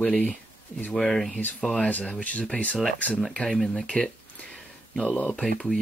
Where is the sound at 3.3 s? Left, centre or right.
Centre.